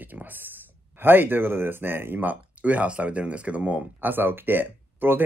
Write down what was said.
いきます。はい、ということでですね、今、ウエハース食べてるんですけども、朝起きて、プロテ